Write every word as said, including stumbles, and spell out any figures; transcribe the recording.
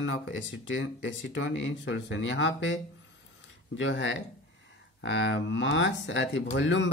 Of acetone acetone in solution. यहाँ पे जो है मास अथी वॉल्यूम।